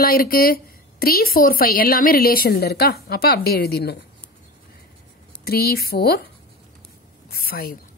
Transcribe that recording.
இருக்கு? 3 4 5 எல்லாமே ரிலேஷன்ல இருக்கா? அப்ப அப்படியே எழுதிடணும். 3 4 5.